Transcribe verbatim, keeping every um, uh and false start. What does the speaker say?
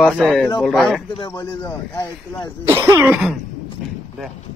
से बोल रहे हैं।